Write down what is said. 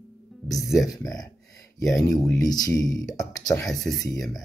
بزاف معاه، يعني وليتي أكثر حساسية معاه.